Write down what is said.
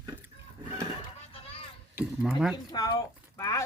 มามา กินข้าวปลา